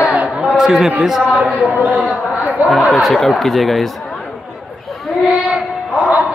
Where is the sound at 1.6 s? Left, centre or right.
Right.